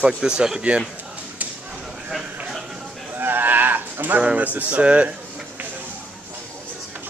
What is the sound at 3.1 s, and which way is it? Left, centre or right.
Livestock, right.